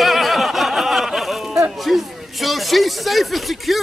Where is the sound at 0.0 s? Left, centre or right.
Centre.